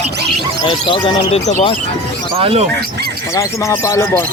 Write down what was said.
Ito, ganun din to, boss. Palo. Magkano sa mga palo, boss?